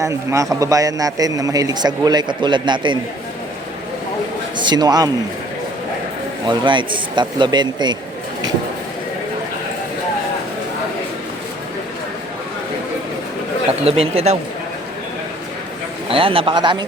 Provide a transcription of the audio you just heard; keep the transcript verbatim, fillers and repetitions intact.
Mga kababayan natin na mahilig sa gulay katulad natin. Sinuam. Alright, tatlo bente. Tatlo bente daw. Ayan, napakadaming.